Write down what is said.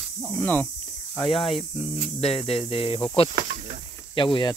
No, allá hay de jocote. Ya voy a.